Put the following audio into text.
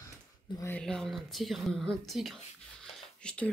Ouais, là on a un tigre, juste.